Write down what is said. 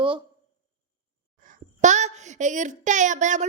അപ്പൊ ഇരുട്ടായി. അപ്പൊ നമ്മൾ.